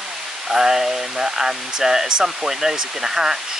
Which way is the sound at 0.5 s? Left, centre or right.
Centre.